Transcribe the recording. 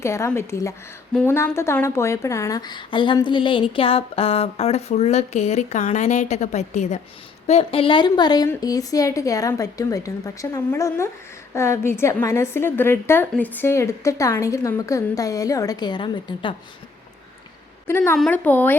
കയറാൻ പറ്റിയില്ല. മൂന്നാമത്തെ തവണ പോയപ്പോഴാണ് അൽഹംദുലില്ലാ എനിക്ക് അവിടെ ഫുള്ള് കയറി കാണാനായിട്ടൊക്കെ പറ്റിയത്. ഇപ്പം എല്ലാവരും പറയും ഈസി ആയിട്ട് കയറാൻ പറ്റും പറ്റുമെന്ന്. പക്ഷെ നമ്മളൊന്ന് മനസ്സിൽ ദൃഢ നിശ്ചയം എടുത്തിട്ടാണെങ്കിൽ നമുക്ക് എന്തായാലും അവിടെ കയറാൻ പറ്റും കേട്ടോ. പിന്നെ നമ്മൾ പോയ